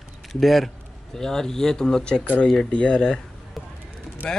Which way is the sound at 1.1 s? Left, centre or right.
Centre.